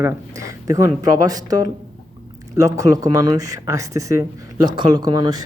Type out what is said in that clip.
দেখুন, প্রবাস তো লক্ষ লক্ষ মানুষ আসতেছে, লক্ষ লক্ষ মানুষ।